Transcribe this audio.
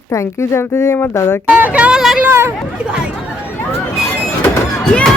Thank you জানাতে চাই আমার দাদাকে। কেমন লাগলো?